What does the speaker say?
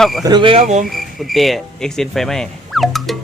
สนุกไหมครับผม คุณเต้เอ็กเซนไฟไหม้